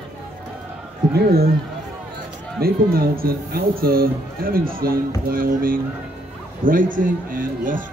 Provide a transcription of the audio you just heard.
Premier, Maple Mountain, Alta, Evanston, Wyoming, Brighton, and West.